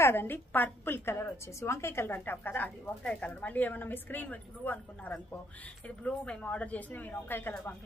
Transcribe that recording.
కాదండి, purple colour వచ్చేసి వంకాయ కలర్ అంటాం కదా, అది వంకాయ కలర్. మళ్ళీ ఏమన్నా మీ స్క్రీన్ బ్లూ అనుకున్నారనుకో, ఇది బ్లూ మేము ఆర్డర్ చేసి మీరు వంకాయ కలర్.